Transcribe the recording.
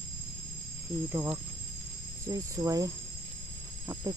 สี่ดอก สวยๆ เอาไป